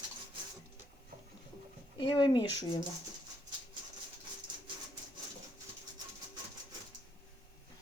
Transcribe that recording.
І вимішуємо.